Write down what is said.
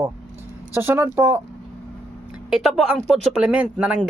Susunod po, ito po ang food supplement na nang